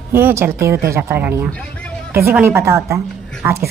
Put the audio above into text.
ये चलती हुई तेज रफ्तार गाड़ियाँ, किसी को नहीं पता होता है आज किस।